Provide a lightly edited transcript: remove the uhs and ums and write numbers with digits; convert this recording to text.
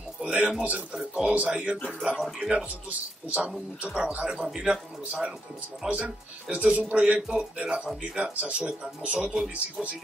Podemos, entre todos ahí, entre la familia. Nosotros usamos mucho trabajar en familia, como lo saben los que nos conocen. Este es un proyecto de la familia Zazueta. Nosotros, mis hijos y